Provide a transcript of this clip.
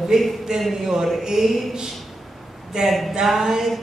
Victim your age that died.